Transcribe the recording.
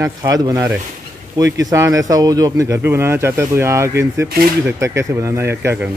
यहाँ खाद बना रहे। कोई किसान ऐसा हो जो अपने घर पे बनाना चाहता है तो यहाँ आके इनसे पूछ भी सकता है कैसे बनाना है या क्या करना।